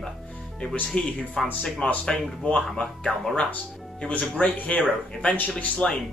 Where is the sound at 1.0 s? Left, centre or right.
Left.